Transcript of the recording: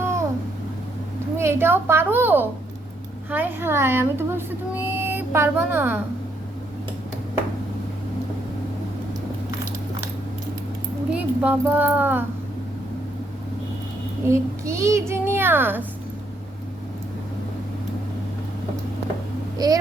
তুমি এটাও পারো? হাই হাই, আমি তো ভাবছি তুমি পারবা না। ওরে বাবা, এ কি জিনিয়াস! এর।